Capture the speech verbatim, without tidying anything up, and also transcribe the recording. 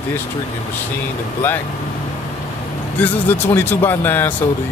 District and machined in black. This is the twenty-two by nine, so the